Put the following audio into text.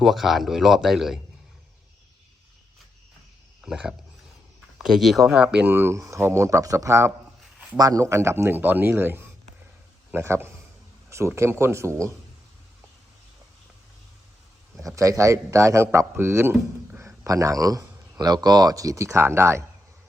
ทั่วคานโดยรอบได้เลย นะครับ KG 95เป็นฮอร์โมนปรับสภาพบ้านนกอันดับหนึ่งตอนนี้เลย นะครับ สูตรเข้มข้นสูง นะครับใช้ได้ทั้งปรับพื้น ผนังแล้วก็ฉีดที่คานได้